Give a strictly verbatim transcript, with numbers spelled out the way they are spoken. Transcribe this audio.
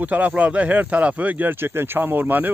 Bu taraflarda her tarafı gerçekten çam ormanı.